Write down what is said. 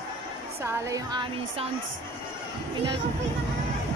Sala yung aming sounds. Okay naman.